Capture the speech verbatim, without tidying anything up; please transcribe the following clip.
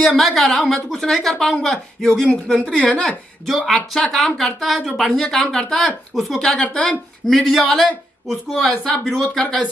मैं कह रहा हूं, मैं तो कुछ नहीं कर पाऊंगा। योगी मुख्यमंत्री है ना, जो अच्छा काम करता है, जो बढ़िया काम करता है, उसको क्या करते हैं मीडिया वाले, उसको ऐसा विरोध कर।